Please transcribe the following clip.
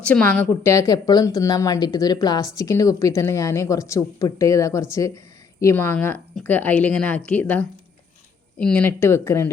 കുറച്ച് മാങ്ങ കുട്ടികൾക്ക് എപ്പോഴും തിന്നാൻ വേണ്ടിയിട്ട് ഇതൊരു പ്ലാസ്റ്റിക്കിന്റെ കുപ്പിയിൽ തന്നെ ഞാൻ കുറച്ച് ഉപ്പിട്ട് ഇതാ കുറച്ച് ഈ മാങ്ങ ഒക്കെ അതിലിങ്ങനെ ആക്കി ഇതാ ഇങ്ങനെ ഇട്ട് വെക്കുന്നുണ്ട്.